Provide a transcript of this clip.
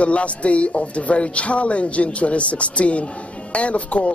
The last day of the very challenging 2016, and of course,